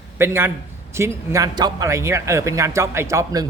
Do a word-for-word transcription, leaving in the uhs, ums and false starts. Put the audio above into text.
เป็นงานชิ้นงาน job อะไรเงี้ยเออเป็นงาน job ไอ้ job หนึ่ง